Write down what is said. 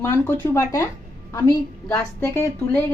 মানকচু বাটা আমি গাছ থেকে তুলে।